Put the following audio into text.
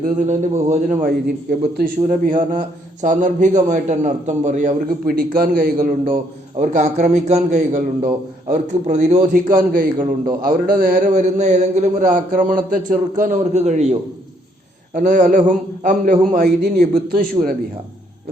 എന്നുള്ളതിന്റെ ബഹുവചനം ഐദിൻ. യബ്തിശൂന ബിഹാന സാന്ദർഭികമായിട്ട് തന്നെ അർത്ഥം പറയുക. അവർക്ക് പിടിക്കാൻ കൈകളുണ്ടോ, അവർക്ക് ആക്രമിക്കാൻ കൈകളുണ്ടോ, അവർക്ക് പ്രതിരോധിക്കാൻ കൈകളുണ്ടോ, അവരുടെ നേരെ വരുന്ന ഏതെങ്കിലും ഒരു ആക്രമണത്തെ ചെറുക്കാൻ അവർക്ക് കഴിയുമോ? കാരണം അലഹും അം ലഹും ഐദിൻ യബ്തിശൂന ബിഹ.